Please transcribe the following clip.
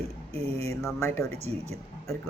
ഈ നന്നായിട്ട് അവർ ജീവിക്കുന്നു. അവർക്ക്.